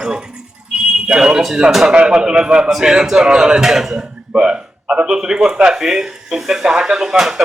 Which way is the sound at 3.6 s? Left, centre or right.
Centre.